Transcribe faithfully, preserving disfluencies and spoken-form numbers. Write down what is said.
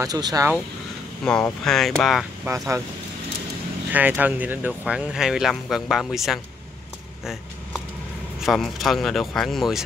Mã số sáu, một, hai, ba, ba thân. Hai thân thì nó được khoảng hai mươi lăm, gần ba mươi xăng. Này. Và một thân là được khoảng mười.